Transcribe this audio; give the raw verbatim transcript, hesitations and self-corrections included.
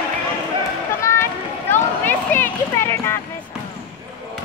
Come on, don't miss it. You better not miss it.